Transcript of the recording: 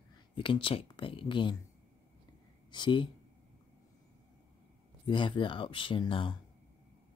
You can check back again. See, you have the option now.